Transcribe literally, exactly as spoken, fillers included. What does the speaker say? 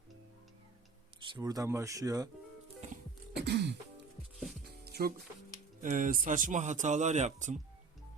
İşte buradan başlıyor. Çok e, saçma hatalar yaptım.